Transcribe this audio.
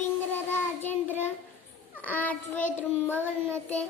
राजेंद्र आठवे द्रुमवर्णते.